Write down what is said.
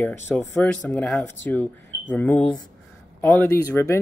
So first I'm gonna have to remove all of these ribbons.